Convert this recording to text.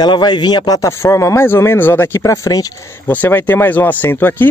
Ela vai vir a plataforma mais ou menos, ó, daqui para frente. Você vai ter mais um assento aqui.